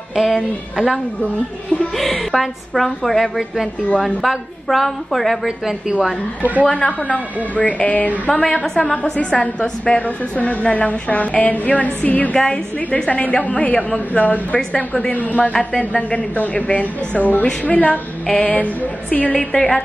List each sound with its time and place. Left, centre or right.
0.1 s a woman's voice: centre
2.0 s a woman's voice: centre
6.6 s a woman's voice: left
8.3 s a woman's voice: centre; by 19.3 s left
19.3 s a woman's voice: centre